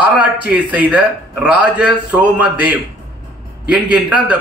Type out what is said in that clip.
ஆராய்ச்சியை செய்த ராஜ சோமதேவ் என்கின்ற அந்த